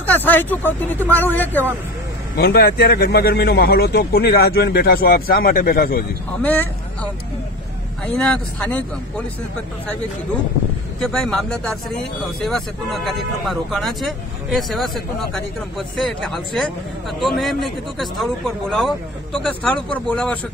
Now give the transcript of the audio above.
સહાય ચૂકવતી નથી, મારું એ કહેવાનું. મોહનભાઈ, અત્યારે ગરમા ગરમીનો માહોલ હતો, કોની રાહ જોઈને બેઠા છો આપ? શા માટે બેઠા છો હજી? અમે અહીંના સ્થાનિક પોલીસ ઇન્સ્પેક્ટર સાહેબે કીધું કે ભાઈ, મામલતદાર શ્રી સેવા સેતુના કાર્યક્રમમાં રોકાણા છે, એ સેવા સેતુનો કાર્યક્રમ પતશે એટલે આવશે. તો મેં એમને કીધું કે સ્થળ ઉપર બોલાવો, તો કે સ્થળ ઉપર બોલાવવા.